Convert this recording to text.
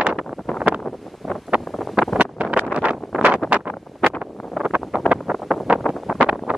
(no speech)